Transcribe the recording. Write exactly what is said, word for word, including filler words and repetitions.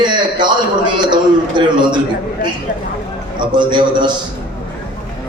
காதல் படங்கள் தமிழ் திரையுலகில் வந்திருக்கு. அப்போ தேவதாஸ்.